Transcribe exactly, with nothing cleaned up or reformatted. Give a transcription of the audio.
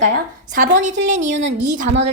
사 번이 틀린 이유는 이 단어들.